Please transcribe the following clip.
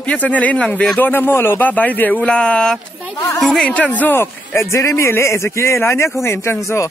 Pia channel in lang ve do na mo lo ba bai ve ula tu nge in chan zok Jeremy le Ezekiel ania kho nge in chan zok.